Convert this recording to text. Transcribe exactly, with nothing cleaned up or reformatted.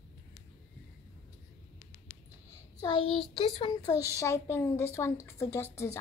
So I used this one for shaping, this one for just design.